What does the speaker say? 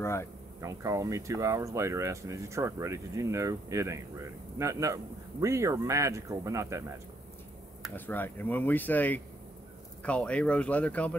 Right. Don't call me 2 hours later asking is your truck ready, because you know it ain't ready. No, we are magical, but not that magical. That's right. And when we say call Arose Leather Company,